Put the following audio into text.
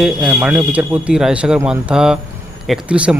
মাননীয় বিচারপতি রাজশেখর মান্থা 31শে।